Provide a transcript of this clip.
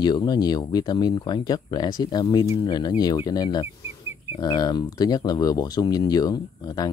Dưỡng nó nhiều, vitamin, khoáng chất rồi axit amin rồi nó nhiều, cho nên là thứ nhất là vừa bổ sung dinh dưỡng, tăng.